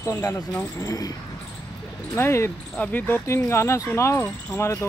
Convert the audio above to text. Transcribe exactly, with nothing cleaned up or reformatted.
कौन गाना सुनाऊं? नहीं, अभी दो तीन गाना सुनाओ हमारे दोस्त।